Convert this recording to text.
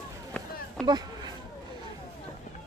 Ba.